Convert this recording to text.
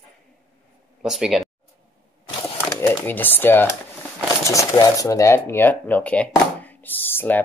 Let's begin. Yeah, we just grab some of that. Yeah, okay. Just slap.